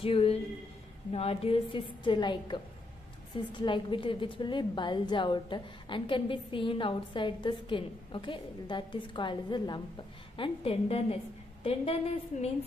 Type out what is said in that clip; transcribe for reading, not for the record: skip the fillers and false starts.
Nodule, cyst like which will bulge out and can be seen outside the skin. Okay, that is called as a lump. And tenderness. Tenderness means